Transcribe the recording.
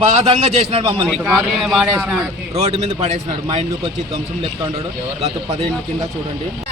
బాధంగా చేసినాడు మమ్మల్ని, రోడ్డు మీద పడేసినాడు. మా ఇంట్లోకి వచ్చి ధ్వంసం లేపుతున్నాడు. గత 10 ఏళ్ళ కింద చూడండి.